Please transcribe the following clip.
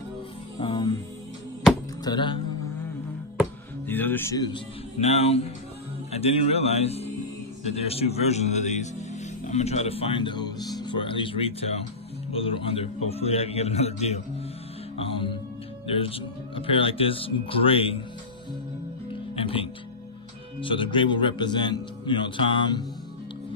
Ta-da! These are the shoes. Now, I didn't realize that there's two versions of these. I'm gonna try to find those for at least retail, a little under. Hopefully I can get another deal. There's a pair like this, gray and pink. So the gray will represent, you know, Tom.